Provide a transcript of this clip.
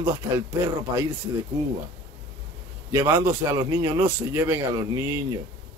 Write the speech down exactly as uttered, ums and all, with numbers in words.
Hasta el perro para irse de Cuba. Llevándose a los niños, no se lleven a los niños.